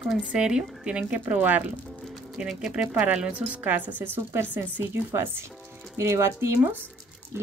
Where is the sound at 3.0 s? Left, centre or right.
Right.